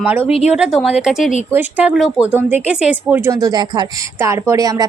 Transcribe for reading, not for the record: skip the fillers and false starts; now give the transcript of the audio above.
আমারও ভিডিওটা তোমাদের কাছে রিকোয়েস্ট থাকলো প্রথম থেকে শেষ পর্যন্ত দেখার। তারপরে আমরা।